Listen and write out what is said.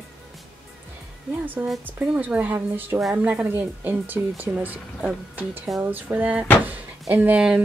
Yeah, so that's pretty much what I have in this drawer. I'm not going to get into too much of details for that. And then